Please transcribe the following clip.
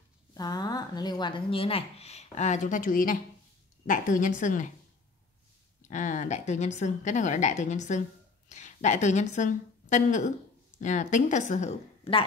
Đó, nó liên quan đến như thế này. Chúng ta chú ý này, đại từ nhân xưng này. Đại từ nhân xưng, cái này gọi là đại từ nhân xưng. Đại từ nhân xưng, tân ngữ, tính từ sở hữu, đại.